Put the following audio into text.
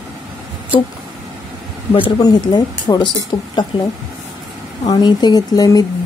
तूप, बटर पण घेतलं आहे, थोडंसं तूप टाकलं आहे. आणि इथे घेतलं आहे मी.